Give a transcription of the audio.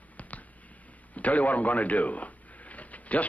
I'll tell you what I'm going to do. Just